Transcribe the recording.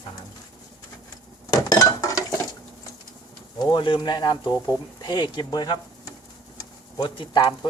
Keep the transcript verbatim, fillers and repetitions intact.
สาม โอ้ลืมแนะนำตัวผมเท่กิมเบยครับ กดติดตามกด